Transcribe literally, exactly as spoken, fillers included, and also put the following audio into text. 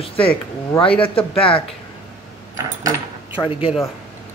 Thick right at the back. Let me try to get a.